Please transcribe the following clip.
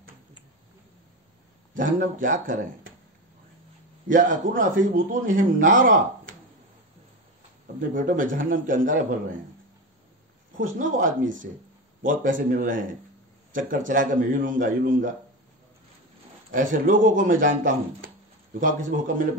जहन्नम क्या करें? या अकुना फी बुतूनिहिम नारा, अपने पेटों में जहन्नम के अंगारे भर रहे हैं। खुश ना हो आदमी इससे, बहुत पैसे मिल रहे हैं, चक्कर चला कर मैं ये लूँगा ये लूँगा। ऐसे लोगों को मैं जानता हूँ, देखो आप किसी को हुक्म मिले।